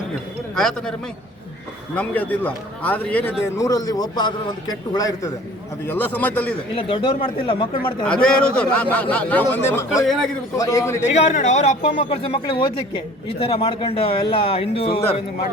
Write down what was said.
ಆಯಾತನೇ ಮೈ ನಮಗೆ ಅದಿಲ್ಲ. ಆದ್ರೆ ಏನಿದೆ, ನೂರಲ್ಲಿ ಒಬ್ಬ ಆದ್ರೆ ಒಂದು ಕೆಟ್ಟ ಹುಳ ಇರ್ತದೆ. ಅದು ಎಲ್ಲ ಸಮಾಜದಲ್ಲಿ ಇದೆ. ಇಲ್ಲ, ದೊಡ್ಡವ್ರು ಮಾಡ್ತಿಲ್ಲ, ಮಕ್ಕಳು ಮಾಡ್ತಾರೆ. ಅದೇ ಇರೋದು. ನಾವು ಒಂದೇ ಏನಾಗಿದೆ? ಈಗ ಅವ್ರು ನೋಡಿ, ಅವ್ರ ಅಪ್ಪ ಮಕ್ಕಳು ಮಕ್ಕಳಿಗೆ ಓದ್ಲಿಕ್ಕೆ ಈ ತರ ಮಾಡ್ಕೊಂಡು ಎಲ್ಲ ಹಿಂದೂ.